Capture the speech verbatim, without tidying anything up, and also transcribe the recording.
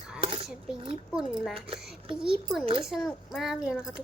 ค่ะฉันไปญี่ปุ่นมา ไปญี่ปุ่นนี่สนุกมากเลยนะคะทุก